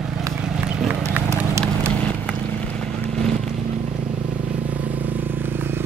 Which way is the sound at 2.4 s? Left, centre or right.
Centre.